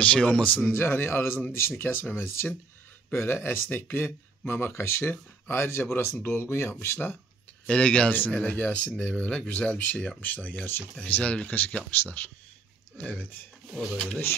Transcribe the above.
Şey olmasın. Isınınca hani ağzının dişini kesmemesi için böyle esnek bir mama kaşığı. Ayrıca burasını dolgun yapmışlar. Ele gelsin. Hani ele gelsin diye böyle güzel bir şey yapmışlar gerçekten. Güzel bir kaşık yapmışlar. Evet. O da öyle.